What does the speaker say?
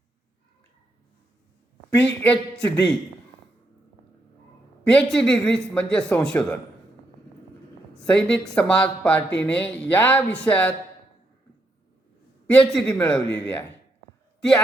PhD. PhD degrees म्हणजे संशोधन. सैनिक समाज पार्टीने या विषयात PhD मिळवलेली आहे. ती.